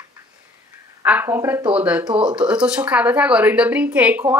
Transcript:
A compra toda, eu tô chocada até agora. Eu ainda brinquei com